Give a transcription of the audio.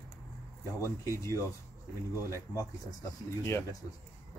You have 1 kg of, when you go like markets and stuff, they use the vessels.